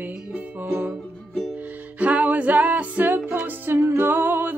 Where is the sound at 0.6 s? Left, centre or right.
Right.